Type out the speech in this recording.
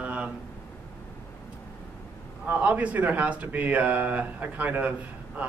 Obviously, there has to be a kind of